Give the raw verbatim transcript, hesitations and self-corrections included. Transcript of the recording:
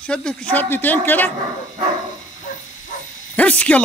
شد شدتين كده، امسك يلا.